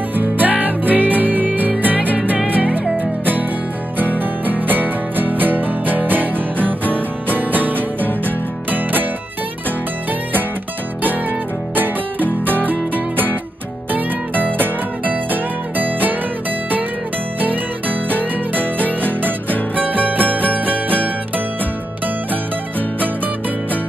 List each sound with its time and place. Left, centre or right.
0.1 s music: right
11.0 s music: right
14.6 s music: right
17.4 s music: right
19.7 s music: right